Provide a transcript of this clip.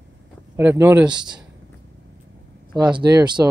What I've noticed the last day or so